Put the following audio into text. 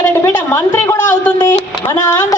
రెడ్డి బిడ్డ మంత్రి కూడా అవుతుంది. మన ఆంధ్ర.